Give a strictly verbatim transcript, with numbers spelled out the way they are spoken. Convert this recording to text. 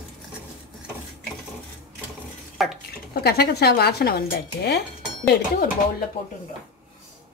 இப்போ கசகசா வாசனை வந்தாச்சு. இதை எடுத்து ஒரு பவுலில் போட்டுன்றோம்.